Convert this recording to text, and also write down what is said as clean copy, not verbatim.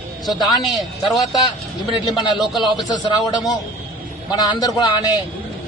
So దాని తర్వాత immediately మన లోకల్ ఆఫీసర్స్ రావడము, మన అందరు కూడా ఆనే.